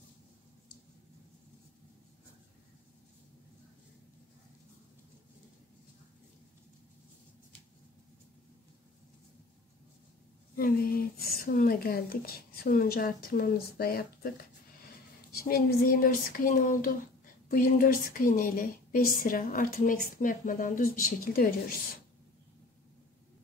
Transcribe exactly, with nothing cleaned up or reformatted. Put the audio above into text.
Evet, sonuna geldik. Sonuncu artırmamızı da yaptık. Şimdi elimizde yirmi dört sık iğne oldu. Bu yirmi dört sık iğne ile beş sıra artırma eksiltme yapmadan düz bir şekilde örüyoruz.